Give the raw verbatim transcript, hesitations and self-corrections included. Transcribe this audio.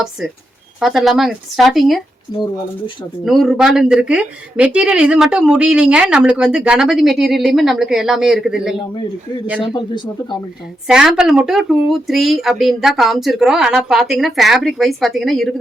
Tops பார்த்துடலாமா starting? நூறுரூவாலேருந்து starting. நூறு ரூபாயில இருந்து இருக்கு. மெட்டீரியல் இது மட்டும் முடியலைங்க. நம்மளுக்கு வந்து கணபதி மெட்டீரியல்லையுமே நம்மளுக்கு எல்லாமே இருக்குது இல்லைங்க? எல்லாமே இருக்கு. இது சாம்பிள் பீஸ் மட்டும் காமிக்கிறாங்க. சாம்பிள் மட்டும் டூ த்ரீ அப்படின்னு தான் காமிச்சிருக்கிறோம். ஆனா பாத்தீங்கன்னா ஃபேப்ரிக் வைஸ் பாத்தீங்கன்னா இருபது.